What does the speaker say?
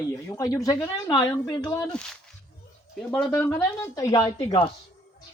Yung kay Jules ay ganayon na, yung pinagawa no. Pinabalatan ng kanayon, ay tigas.